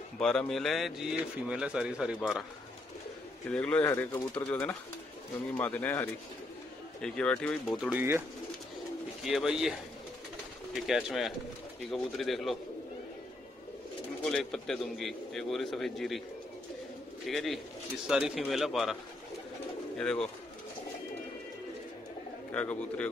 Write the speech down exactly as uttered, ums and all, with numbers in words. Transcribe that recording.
बारह मेल है जी, ये फीमेल है सारी सारी बारह। ये देख लो, ये हरे कबूतर जो थे ना, ये उनकी मादिन है हरी। एक ही बैठी हुई बहुत उड़ी हुई है, एक ही है भाई, ये ये कैच में है। ये कबूतरी देख लो, बिल्कुल एक पत्ते दुम की, एक और सफेद जीरी। ठीक है जी, ये सारी फीमेल है बारह। ये देखो क्या कबूतरी है।